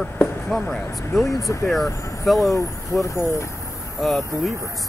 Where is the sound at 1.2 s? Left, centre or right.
Left.